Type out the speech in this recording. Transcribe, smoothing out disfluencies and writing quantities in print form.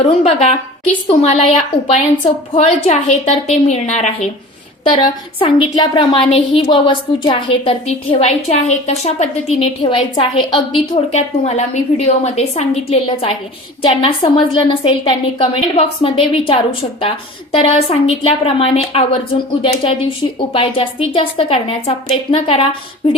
करून बघा कीच तुम्हाला या उपायांचं फळ जे आहे तर ते मिळणार आहे. तर सांगितल्याप्रमाणे ही वस्तू जी आहे तर ती ठेवायची आहे. कशा पद्धतीने ठेवायचं आहे अगदी थोडक्यात तुम्हाला मी व्हिडिओमध्ये सांगितलेलंच आहे. ज्यांना समजलं नसेल त्यांनी कमेंट बॉक्समध्ये विचारू शकता. तर सांगितल्याप्रमाणे आवर्जून उद्याच्या दिवशी उपाय जास्तीत जास्त करण्याचा प्रयत्न करा.